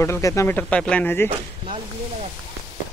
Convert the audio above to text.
Total कितना metre pipeline है जी?